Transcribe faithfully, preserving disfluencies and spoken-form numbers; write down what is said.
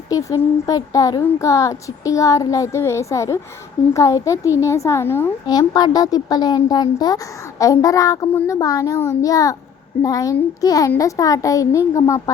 Tiffin పెట్టారు. ఇంకా చిట్టి గారెలు అయితే వేశారు. ఇంకా అయితే తినేసాను. ఏం పడ్డా తిప్పలు ఏంటంటే ఎండ రాకముందు బాగానే ఉంది. నైన్కి ఎండ స్టార్ట్ అయింది. ఇంకా మా.